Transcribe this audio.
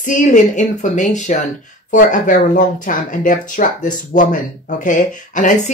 Stealing information for a very long time, and they've trapped this woman, okay? And I see.